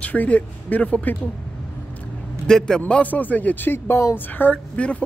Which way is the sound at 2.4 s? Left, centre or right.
Centre.